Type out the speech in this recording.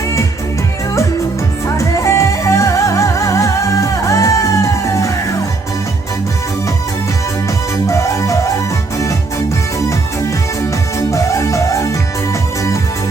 미운 사내야.